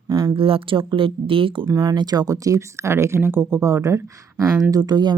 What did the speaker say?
Black chocolate দিয়ে, মানে choco chips আর এখানে কোকো পাউডার দুটোই।